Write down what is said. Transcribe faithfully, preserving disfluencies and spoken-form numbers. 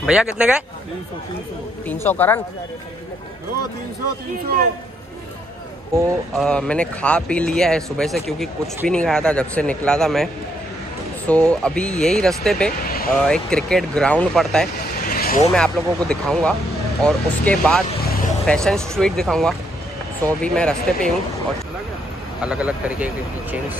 भैया कितने गए? तीन सौ तीन सौ तीन सौ करण तीन सौ तीन सौ। वो आ, मैंने खा पी लिया है सुबह से, क्योंकि कुछ भी नहीं खाया था जब से निकला था मैं। सो, अभी यही रास्ते पे आ, एक क्रिकेट ग्राउंड पड़ता है, वो मैं आप लोगों को दिखाऊंगा और उसके बाद फैशन स्ट्रीट दिखाऊंगा। सो, अभी मैं रास्ते पे ही हूँ और अलग अलग तरीके के की चेन्स।